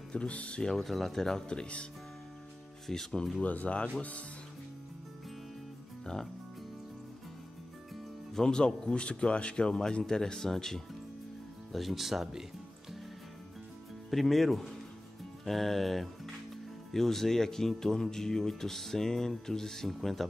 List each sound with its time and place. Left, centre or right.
0.1 s speech: left
0.6 s speech: centre
1.5 s speech: left
2.9 s speech: centre
3.3 s speech: left
8.4 s speech: centre
11.7 s speech: centre
14.1 s speech: centre